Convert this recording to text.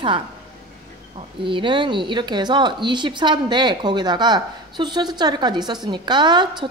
4, 1은 2 이렇게 해서 24인데 거기다가 소수 첫째 자리까지 있었으니까.